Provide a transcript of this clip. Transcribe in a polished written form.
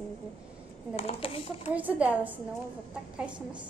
Ainda bem que eu não tô perto dela, senão eu vou tacar essa massinha.